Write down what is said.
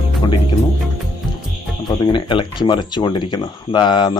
കൊണ്ടിരിക്കുന്നു. അപ്പോൾ അതിങ്ങനെ ഇളക്കി മറിച്ച് കൊണ്ടിരിക്കുന്നു.